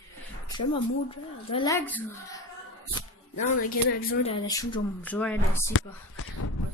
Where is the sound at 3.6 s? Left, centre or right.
Centre.